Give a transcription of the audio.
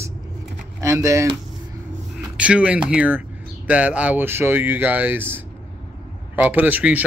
And then two in here that I will show you guys. I'll put a screenshot.